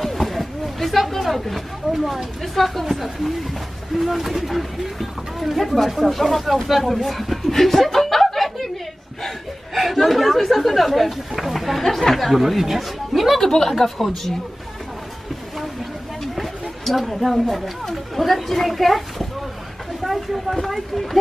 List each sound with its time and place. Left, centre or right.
0.0 s a sound: centre
2.4 s a woman's voice: centre
7.5 s chuckle: centre
9.8 s speech: centre
11.8 s speech: centre
13.5 s a woman's voice: centre
16.3 s a sound: centre
17.9 s a woman's voice: centre